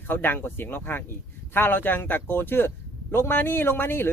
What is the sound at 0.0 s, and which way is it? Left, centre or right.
Speech, left.